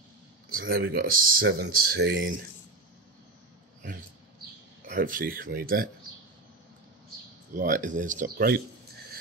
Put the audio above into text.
So there we've got a 17. Hopefully you can read that. Light is not great.